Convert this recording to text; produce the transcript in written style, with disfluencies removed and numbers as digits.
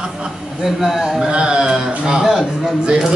زي ما زي.